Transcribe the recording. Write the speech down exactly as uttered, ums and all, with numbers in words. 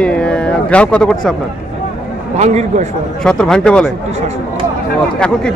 গ্রাহক কত করছে আপনার? ভাঙ্গির সত্তর ভাঙতে বলে। ও আচ্ছা, এখন কি?